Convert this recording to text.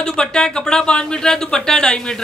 दुपट्टा है, कपड़ा 5 मीटर है, दुपट्टा 2.5 मीटर।